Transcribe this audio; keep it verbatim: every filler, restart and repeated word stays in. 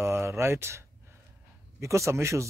Right, because some issues.